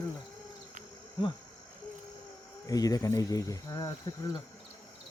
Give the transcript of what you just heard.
এই যে দেখেন, এই যে এই যে।